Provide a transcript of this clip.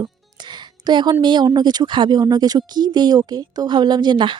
তো এখন মেয়ে অন্য কিছু খাবে, অন্য কিছু কী দেই ওকে, তো ভাবলাম যে না।